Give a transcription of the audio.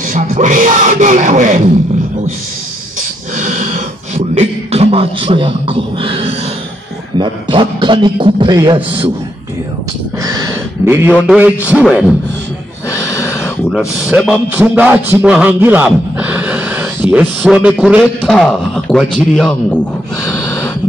Liondolewe. Funika macho yako, nataka nikupe Yesu, niliondoe jiwe. Unasema mchungaji Mwahangila, Yesu amekuleta kwa ajili yangu.